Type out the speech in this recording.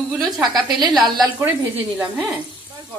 আলুগুলো ছাকা তেলে লাল লাল করে ভেজে নিলাম। হ্যাঁ।